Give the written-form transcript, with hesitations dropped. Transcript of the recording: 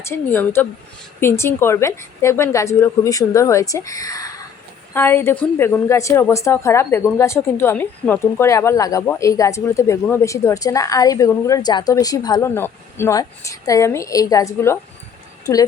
নিয়মিত পিঞ্চিং করবেন, দেখবেন গাছগুলো খুবই সুন্দর হয়েছে। আর এই দেখুন বেগুন গাছের অবস্থাও খারাপ, বেগুন গাছও কিন্তু আমি নতুন করে আবার লাগাবো। এই গাছগুলোতে বেগুনও বেশি ধরছে না, আর এই বেগুনগুলোর জাতও বেশি ভালো নয়, তাই আমি এই গাছগুলো তুলে।